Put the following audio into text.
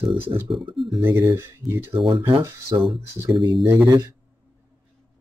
So this ends up negative u to the 1/2. So this is going to be negative.